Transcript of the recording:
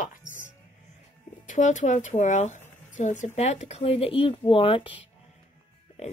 Twirl, twirl, twirl. So it's about the color that you'd want. And